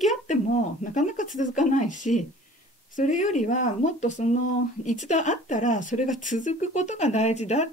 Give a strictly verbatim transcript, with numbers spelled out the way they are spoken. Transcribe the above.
き合ってもなかなか続かないし、それよりはもっとその一度会ったらそれが続くことが大事だ。